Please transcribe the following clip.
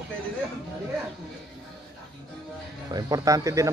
So importante din.